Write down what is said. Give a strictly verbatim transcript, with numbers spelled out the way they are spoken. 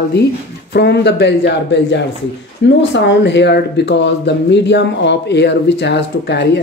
The from the bell jar, bell jar से। No sound heard because the medium of air which has to carry.